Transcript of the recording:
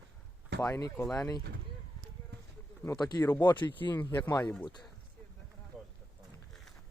Файний, колений. Ну, такий робочий кінь, як має бути.